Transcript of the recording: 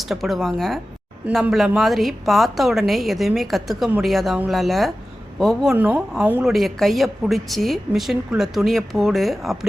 கஷ்டப்படுவாங்க. நம்மள மாதிரி பார்த்த உடனே எதுவுமே கற்றுக்க முடியாது அவங்களால. ஒவ்வொன்றும் அவங்களுடைய கையை பிடிச்சி மிஷின்குள்ளே துணியை போடு அப்படி.